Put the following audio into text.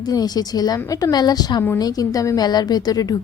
দিন এসেছিলাম, এটা মেলার সামনেই, কিন্তু আমি মেলার ভেতরে।